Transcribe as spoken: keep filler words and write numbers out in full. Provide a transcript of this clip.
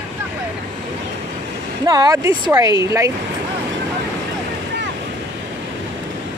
No, this way, like.